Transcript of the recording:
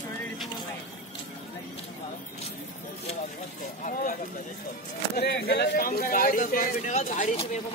गाड़ी से मेरे को।